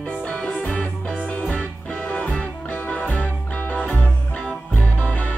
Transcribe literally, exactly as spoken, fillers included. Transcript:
(no speech)